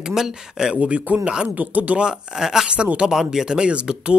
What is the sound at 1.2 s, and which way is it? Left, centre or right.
Speech, centre.